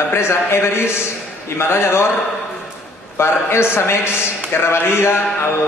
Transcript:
L'empresa Everis i medalla d'or per Elsa Mex, que revalida el